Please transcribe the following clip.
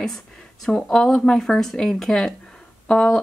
So all of my first aid kit, all